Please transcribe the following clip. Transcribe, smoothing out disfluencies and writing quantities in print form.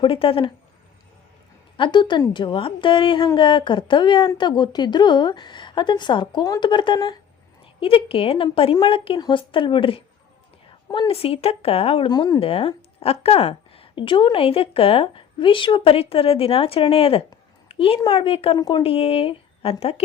ಹೊಡಿತದನ. ಅದು ತನ್ನ ಜವಾಬ್ದಾರಿ ಹಂಗೆ ಕರ್ತವ್ಯ ಅಂತ ಗೊತ್ತಿದ್ರೂ ಅದನ್ನು ಸಾರ್ಕೊಂತ ಬರ್ತಾನ. ಇದಕ್ಕೆ ನಮ್ಮ ಪರಿಮಳಕ್ಕೇನು ಹೊಸ್ತಲ್ ಬಿಡ್ರಿ. ಮೊನ್ನೆ ಸೀತಕ್ಕ ಅವಳ ಮುಂದೆ, ಅಕ್ಕ, ಜೂನ್ 5ಕ್ಕೆ ವಿಶ್ವ ಪರಿಸರ ದಿನಾಚರಣೆ ಅದ, ಏನು ಮಾಡ್ಬೇಕು ಅನ್ಕೊಂಡಿಯೇ ಅಂತ.